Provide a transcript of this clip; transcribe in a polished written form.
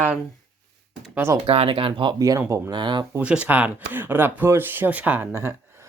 ประสบการณ์ในการเพาะเบียร์ของผมนะผู้เชี่ยวชาญระดับผู้เชี่ยวชาญนะฮะ